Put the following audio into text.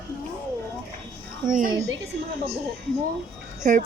Oo. Ano yan? Hindi kasi makababuhok mo. Hair.